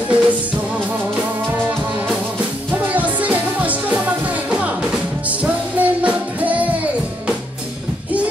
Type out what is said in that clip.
This song. Come on, y'all sing it. Come on, strumming my pain. Come on. Strumming my pain.